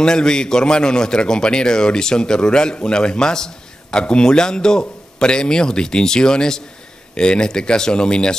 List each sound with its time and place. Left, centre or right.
0.0 s a man's voice: centre